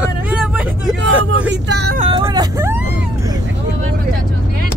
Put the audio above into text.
Mira, pues, yo vomitaba ahora. ¿Cómo van, muchachos? ¿Bien?